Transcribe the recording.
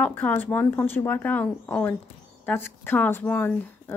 Cars 1 Ponchy Wipeout. Oh, and that's Cars 1.